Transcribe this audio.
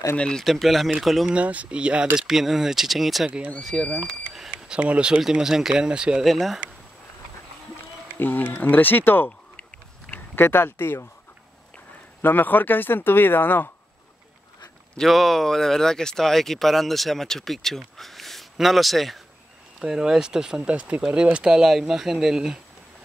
En el Templo de las Mil Columnas y ya despidiéndonos de Chichén Itzá, que ya nos cierran. Somos los últimos en quedar en la Ciudadela. Y Andresito, ¿qué tal, tío? Lo mejor que has visto en tu vida, ¿o no? Yo de verdad que estaba equiparándose a Machu Picchu. No lo sé, pero esto es fantástico. Arriba está la imagen del...